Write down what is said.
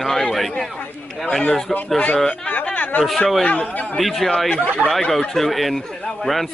Highway, and they're showing DJI that I go to in